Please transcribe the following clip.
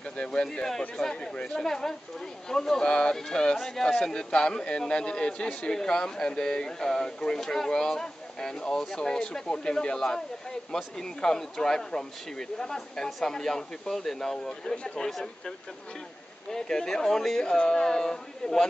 Because they went there for transfiguration. But since the time in 1980, seaweed come and they growing very well and also supporting their life. Most income is derived from seaweed, and some young people, they now work in tourism. Okay, they only one.